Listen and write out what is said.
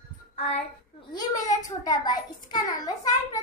और ये मेरा छोटा भाई, इसका नाम है साई।